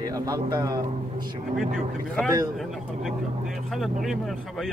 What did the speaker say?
אמרת שהוא בדיוק, מתחבר. נכון, זה אחד הדברים, החוויה.